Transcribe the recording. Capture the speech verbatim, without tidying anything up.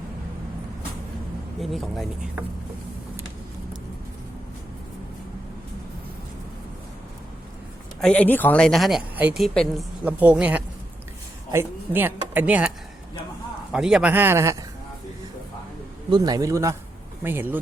นี่นี่ของอะไรนี่ ไอไอนี่ของอะไรนะฮะเนี่ยไอที่เป็นลำโพงเนี่ยฮะ ไอเนี่ยไอเนี่ยฮะ อ๋อนี่ยามาฮ่านะฮะ รุ่นไหนไม่รู้เนาะไม่เห็นรุ่น